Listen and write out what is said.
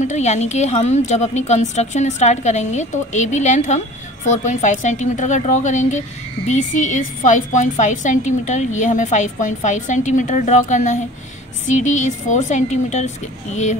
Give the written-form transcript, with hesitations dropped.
यानी कि हम जब अपनी कंस्ट्रक्शन स्टार्ट करेंगे तो AB length हम 4.5 सेंटीमीटर का ड्रॉ करेंगे। BC is 5.5 centimetre, ये हमें 5.5 सेंटीमीटर ड्रॉ करना है। CD is 4 centimetre, ये।